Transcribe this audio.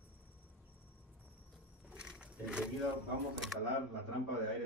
Enseguida vamos a instalar la trampa de aire.